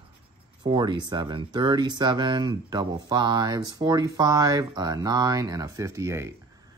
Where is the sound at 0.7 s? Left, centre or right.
Centre.